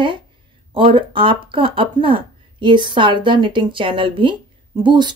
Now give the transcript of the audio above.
है और आपका अपना ये शारदा निटिंग चैनल भी बूस्ट।